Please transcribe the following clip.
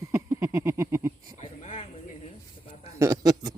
ไปทำไมมึงเนี่ยฮะสปาร์ตัน